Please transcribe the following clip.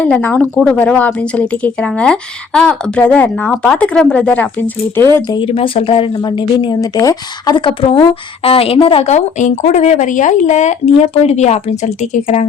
இல்லை நானும் கூட வரவா அப்படின்னு சொல்லிட்டு கேட்குறாங்க. பிரதர் நான் பார்த்துக்கிறேன் பிரதர் அப்படின்னு சொல்லிட்டு தைரியமாக சொல்கிறாரு நம்ம நிவின் இருந்துட்டு. அதுக்கப்புறம் என்ன ராகவ், என் கூடவே வரியா இல்லை நீயே போயிடுவியா அப்படின்னு சொல்லிட்டு கேட்குறாங்க.